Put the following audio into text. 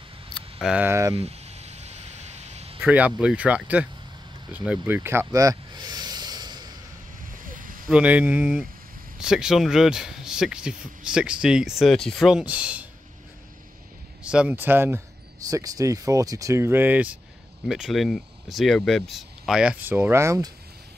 Pre-AdBlue tractor, there's no blue cap there. Running 600, 60, 60, 30 fronts, 710, 60, 42 rears, Michelin Zeobibs IFs all round.